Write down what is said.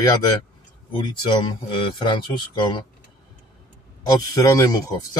Jadę ulicą Francuską od strony Muchowca.